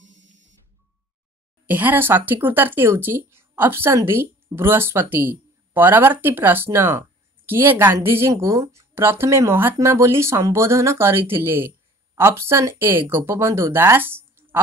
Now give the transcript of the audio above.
ଏହାର ସଠିକ୍ ଉତ୍ତରଟି ହେଉଛି ଅପସନ୍ ଡି ବୃହସ୍ପତି। ପରବର୍ତ୍ତୀ ପ୍ରଶ୍ନ, କିଏ ଗାନ୍ଧିଜୀଙ୍କୁ ପ୍ରଥମେ ମହାତ୍ମା ବୋଲି ସମ୍ବୋଧନ କରିଥିଲେ? Option A Gopabandhu Das.